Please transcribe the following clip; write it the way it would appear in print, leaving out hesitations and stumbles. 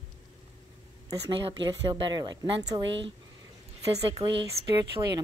This may help you to feel better, like mentally, physically, spiritually, and